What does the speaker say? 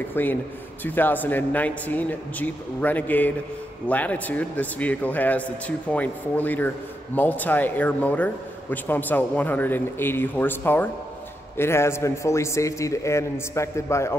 Clean 2019 Jeep Renegade Latitude. This vehicle has the 2.4 liter MultiAir motor, which pumps out 180 horsepower. It has been fully safetied and inspected by